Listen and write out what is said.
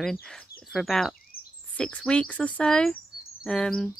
For about 6 weeks or so.